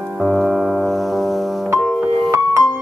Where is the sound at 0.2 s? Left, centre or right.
Centre.